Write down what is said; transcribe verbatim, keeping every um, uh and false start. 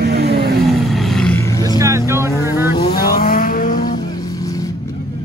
This guy's going in reverse still.